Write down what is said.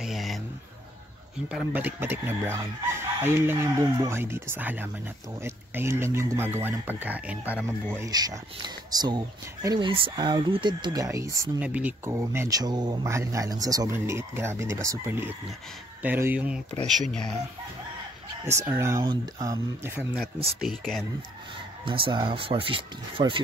Ayan. Yung parang batik-batik na brown. Ayun lang yung bumubuhay dito sa halaman na to. At ayun lang yung gumagawa ng pagkain para mabuhay siya. So, anyways, rooted to guys. Nung nabili ko, medyo mahal nga lang sa sobrang liit. Grabe, diba? Super liit niya. Pero yung presyo niya is around, if I'm not mistaken, nasa 450.